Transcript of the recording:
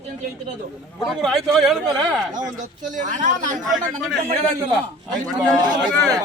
ಅಂತ ಹೇಳ್ತಿರೋದು. ಹುಡುಗರು ಆಯ್ತು ಹೇಳಿದ್ಮೇಲೆ. ಅಣ್ಣ, ಏನಾಯ್ತಲ್ಲ?